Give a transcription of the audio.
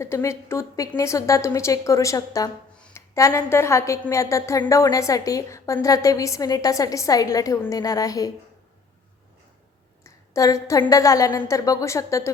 तर तुम्ही टूथपिकनेसुद्धा तुम्ही चेक करू शकता. त्यानंतर हा केक मी आता थंड होण्यासाठी 15 ते 20 मिनिटासाठी साईडला ठेवून देणार आहे. तर थंड झाल्यानंतर बघू शकता तुम्ही.